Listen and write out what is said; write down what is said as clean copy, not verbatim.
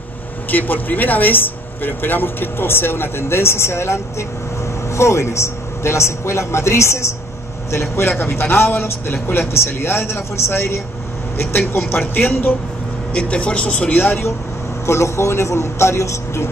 Que por primera vez, pero esperamos que esto sea una tendencia hacia adelante, jóvenes de las escuelas matrices, de la Escuela Capitán Ábalos, de la Escuela de Especialidades de la Fuerza Aérea, estén compartiendo este esfuerzo solidario con los jóvenes voluntarios de un